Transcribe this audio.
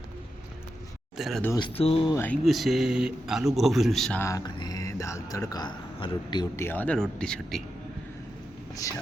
ત્યારે દોસ્તો, આવી ગયું છે આલુ ગોબીનું શાક અને દાલ તડકા. રોટી રોટી આવે ને, રોટી છટી.